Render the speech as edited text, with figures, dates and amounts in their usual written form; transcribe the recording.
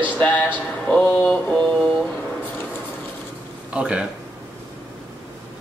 Stash. Oh, oh. Okay.